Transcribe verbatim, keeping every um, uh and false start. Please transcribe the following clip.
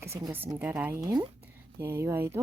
이렇게 생겼습니다. 라임. 예, 이 아이도.